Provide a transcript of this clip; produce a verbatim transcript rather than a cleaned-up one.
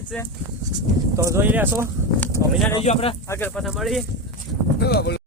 છે. તો જોઈ રહ્યા છો, તો બન્યા રહેજો, આપણે આગળ પાછા મળીએ.